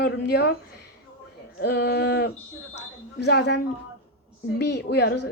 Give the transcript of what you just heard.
Diyor. Zaten bir uyarı.